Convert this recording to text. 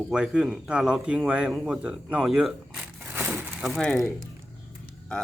ไวขึ้น ถ้าเราทิ้งไว้มันก็จะเน่าเยอะ ทำให้